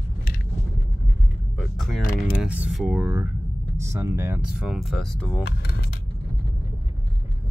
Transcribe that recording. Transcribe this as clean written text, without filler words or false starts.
But clearing this for Sundance Film Festival.